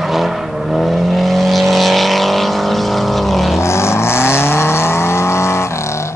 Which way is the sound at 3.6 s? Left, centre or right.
Left.